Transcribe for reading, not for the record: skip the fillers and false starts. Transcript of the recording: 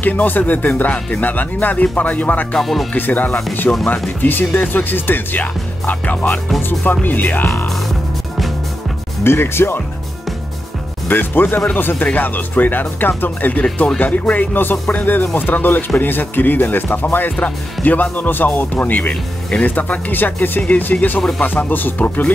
Que no se detendrá ante nada ni nadie para llevar a cabo lo que será la misión más difícil de su existencia: acabar con su familia. Dirección. Después de habernos entregado Straight Outta Compton, el director Gary Gray nos sorprende demostrando la experiencia adquirida en La Estafa Maestra, llevándonos a otro nivel en esta franquicia que sigue y sigue sobrepasando sus propios límites.